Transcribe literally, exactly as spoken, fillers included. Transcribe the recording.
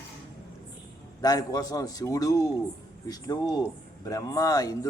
దానికోసం శివుడు, విష్ణువు, బ్రహ్మ, ఇంద్రుడు.